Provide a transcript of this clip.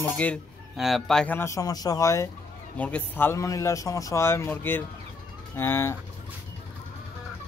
মুরগির পায়খানার সমস্যা হয়, মুরগির সালমোনেলার সমস্যা হয়, মুরগির।